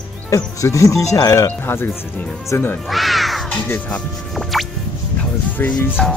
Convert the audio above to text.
哎呦，水滴滴下来了。它这个质地呢，真的很特别，你可以擦皮肤，它会非常。